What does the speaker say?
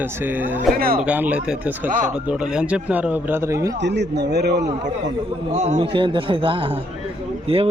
రెండు గాన్లు అయితే తీసుకొచ్చాడు దూడలు. ఏం చెప్పినారు బ్రదర్ ఇవి? తెలియదు, నా వేరే వాళ్ళు పట్టుకోండి. మీకేం తెలియదా? ఏ?